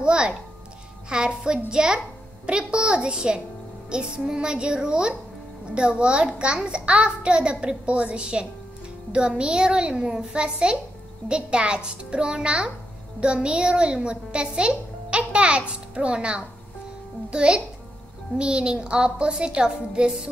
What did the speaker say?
Word. Harful jar, preposition. Ismu majroor, the word comes after the preposition. Damirul munfasil, detached pronoun. Damirul muttasil, attached pronoun. Dwid, meaning opposite of this.